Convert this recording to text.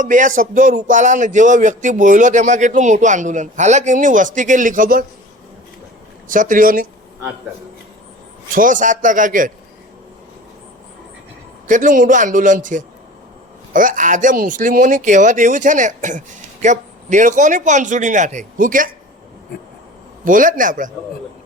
બે શબ્દો રૂપાલા જેવો વ્યક્તિ બોલ્યો તેમાં કેટલું મોટું આંદોલન. હાલાકી એમની વસ્તી કેટલી ખબર ક્ષત્રિયોની? 8%. 6-7% કે કેટલું મોટું આંદોલન છે. હવે આજે મુસ્લિમોની કહેવત એવી છે ને કે દેડકોની પાંસુડી ના થઈ. હું કે બોલે જ ને આપણે.